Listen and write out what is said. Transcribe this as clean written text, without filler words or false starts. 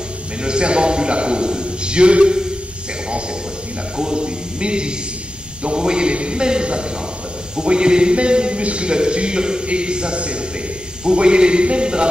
Mais ne servant plus la cause de Dieu, servant cette fois-ci la cause des Médicis. Donc vous voyez les mêmes Atlantes, vous voyez les mêmes musculatures exacerbées, vous voyez les mêmes drapeaux.